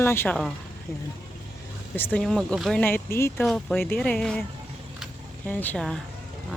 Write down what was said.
Lang siya, oh. Ayan. Gusto niyo mag-overnight dito, pwede rin. Ayan siya.